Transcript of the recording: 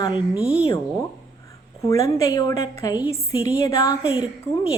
நீயோ குழந்தையோட கை சிறியதாக இருக்கும்.